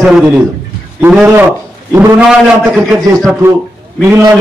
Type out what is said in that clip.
తెలియదు. ఇదేదో ఇప్పుడు ఉన్న వాళ్ళు అంత క్రికెట్ చేసినట్లు మిగిలిన వాళ్ళు.